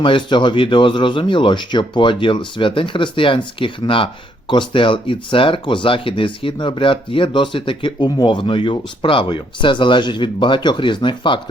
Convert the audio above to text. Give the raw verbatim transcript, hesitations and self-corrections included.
Думаю, з цього відео зрозуміло, що поділ святинь християнських на костел і церкву, західний і східний обряд є досить таки умовною справою. Все залежить від багатьох різних факторів.